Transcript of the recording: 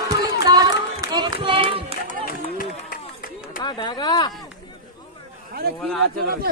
দারুণ, এক্সেলেন্ট।